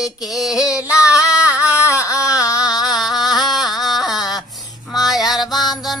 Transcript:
কেলা মায়ার বাঁধন।